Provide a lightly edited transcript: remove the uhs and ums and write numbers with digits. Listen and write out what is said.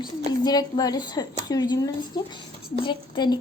Biz direkt böyle sürdüğümüz için direkt delik.